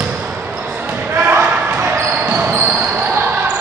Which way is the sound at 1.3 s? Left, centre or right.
Right.